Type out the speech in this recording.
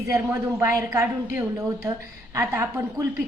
फ्रीजरमधून बाहेर काढून ठेवलं होतं. आता आपण कुल्फी.